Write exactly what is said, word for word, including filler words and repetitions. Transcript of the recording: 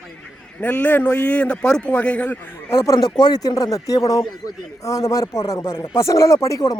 நெல், நொய், இந்த பருப்பு வகைகள், அதுக்கப்புறம் இந்த கோழி தின்ற அந்த தீவனம், அந்த மாதிரி போடுறாங்க பாருங்கள். பசங்களெல்லாம் படிக்க விட.